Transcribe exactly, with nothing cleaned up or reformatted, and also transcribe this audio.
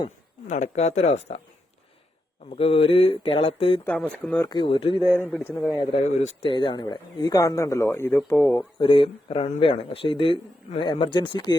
നടക്കാത്തൊരവസ്ഥ. നമുക്ക് ഒരു കേരളത്തിൽ താമസിക്കുന്നവർക്ക് ഒരു വിധേനയും പിടിച്ചു നിൽക്കാൻ കഴിയാത്ത ഒരു സ്റ്റേജാണ് ഇവിടെ. ഈ കാണുന്നുണ്ടല്ലോ, ഇതിപ്പോൾ ഒരു റൺവേ ആണ്. പക്ഷേ ഇത് എമർജൻസി.